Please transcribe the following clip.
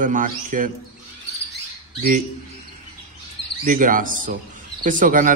Macchie di grasso. Questo canale.